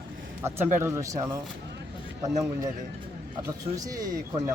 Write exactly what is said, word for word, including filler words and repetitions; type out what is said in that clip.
అచ్చంపేటలో చూసినాను పందెం గుంజేది. అట్లా చూసి కొన్నాం.